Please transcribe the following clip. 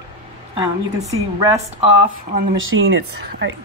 You can see rest off on the machine. I